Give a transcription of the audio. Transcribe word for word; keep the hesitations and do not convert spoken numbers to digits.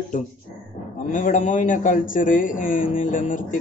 കിട്ടും. നമ്മ ഇവിടെ മൊയ്ന കൾച്ചർ നിലനിർത്തി.